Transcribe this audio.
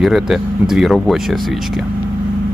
Перевірити дві робочі свічки.